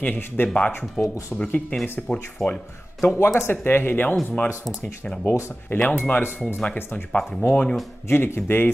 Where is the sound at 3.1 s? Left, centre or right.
Left.